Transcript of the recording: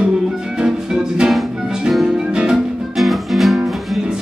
W chłodniku dzień.